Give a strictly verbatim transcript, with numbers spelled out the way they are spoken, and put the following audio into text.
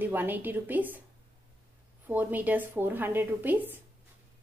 One eighty rupees, four meters four hundred rupees.